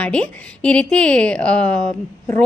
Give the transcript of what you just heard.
ಮಾಡಿ ಈ ರೀತಿ.